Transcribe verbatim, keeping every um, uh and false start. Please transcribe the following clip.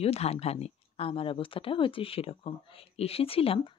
ধান ভাঙে। আমার অবস্থাটা হয়েছে সেরকম। এসেছিলাম।